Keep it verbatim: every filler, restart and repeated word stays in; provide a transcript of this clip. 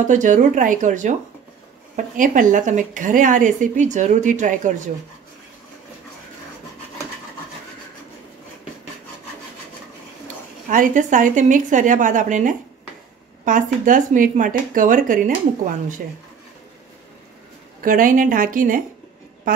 તો જરૂર ટ્રાય કરજો, પણ એ પહેલાં તમે ઘરે આ રેસીપી જરૂરથી ટ્રાય કરજો. આ રીતે સારી રીતે મિક્સ કર્યા બાદ આપણે એને પાંચથી દસ મિનિટ માટે કવર કરીને મૂકવાનું છે. કઢાઈને ઢાંકીને.